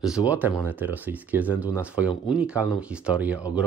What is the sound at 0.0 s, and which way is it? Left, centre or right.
Speech, centre.